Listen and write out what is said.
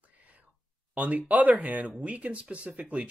On the other hand, we can specifically